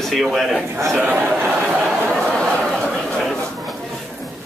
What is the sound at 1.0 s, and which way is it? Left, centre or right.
Speech, right.